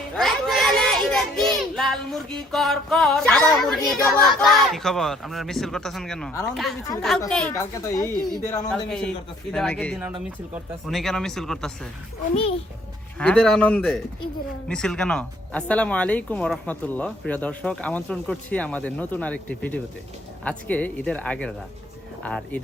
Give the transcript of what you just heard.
লাল মুরগি কর কর, সাদা মুরগি জবা কর। কি খবর, আপনারা মিছিল করতেছেন কেন? আনন্দে মিছিল করতেছি। কালকে তো ঈদ, ঈদের আনন্দে মিছিল করতেছি। ঈদের আগের দিন আমরা মিছিল করতেছি। উনি কেন মিছিল করতেছে? উনি হ্যাঁ? ঈদের আনন্দে। মিছিল কেন? আসসালামু আলাইকুম রহমতুল্লাহ। প্রিয় দর্শক, আমন্ত্রণ করছি আমাদের নতুন আরেকটি ভিডিওতে। আজকে ঈদের আগের রাত, আর ঈদ।